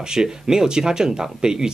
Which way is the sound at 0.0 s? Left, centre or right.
Centre.